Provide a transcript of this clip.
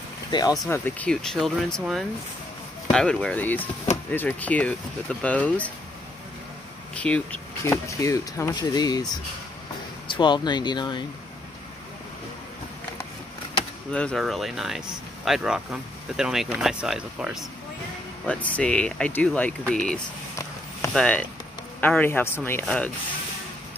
They also have the cute children's ones. I would wear these. These are cute with the bows. Cute, cute, cute. How much are these? $12.99. Those are really nice. I'd rock them, but they don't make them my size, of course. Let's see. I do like these, but I already have so many Uggs.